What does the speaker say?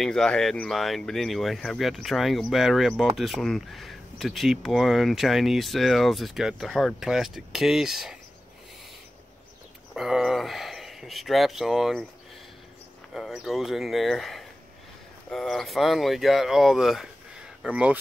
Things I had in mind, but anyway, I've got the Triangle battery. I bought this one, the cheap one, Chinese sales. It's got the hard plastic case, straps on, goes in there. Finally got all the, or most